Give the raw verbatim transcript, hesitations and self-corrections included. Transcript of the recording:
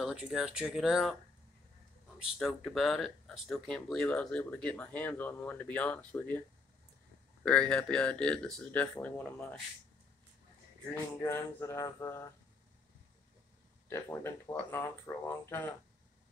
I'll let you guys check it out. I'm stoked about it. I still can't believe I was able to get my hands on one, to be honest with you. Very happy I did. This is definitely one of my dream guns that I've uh, definitely been plotting on for a long time.